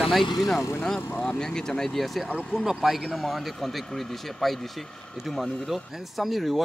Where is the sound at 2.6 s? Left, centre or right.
Centre.